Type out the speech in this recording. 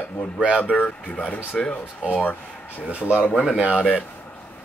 Would rather be by themselves. Or, see, there's a lot of women now that